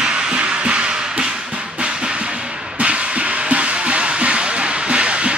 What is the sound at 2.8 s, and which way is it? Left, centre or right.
Music, right.